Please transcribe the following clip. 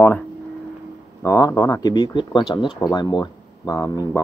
Này. Đó là cái bí quyết quan trọng nhất của bài mồi và mình bảo.